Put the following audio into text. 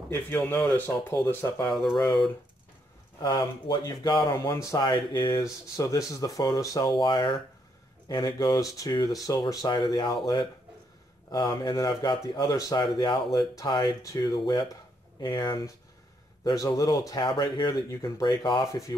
If you'll notice, I'll pull this up out of the road. What you've got on one side is, so this is the photocell wire, and it goes to the silver side of the outlet. And then I've got the other side of the outlet tied to the whip, and there's a little tab right here that you can break off if you